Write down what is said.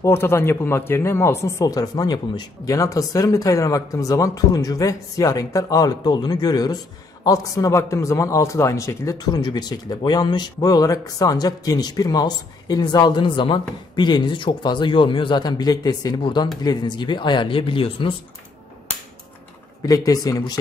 Ortadan yapılmak yerine mouse'un sol tarafından yapılmış. Genel tasarım detaylarına baktığımız zaman turuncu ve siyah renkler ağırlıkta olduğunu görüyoruz. Alt kısmına baktığımız zaman altı da aynı şekilde turuncu bir şekilde boyanmış. Boy olarak kısa ancak geniş bir mouse. Elinize aldığınız zaman bileğinizi çok fazla yormuyor. Zaten bilek desteğini buradan dilediğiniz gibi ayarlayabiliyorsunuz. Bilek desteğini bu şekilde.